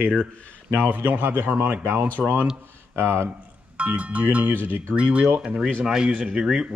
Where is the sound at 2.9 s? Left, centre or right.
Right.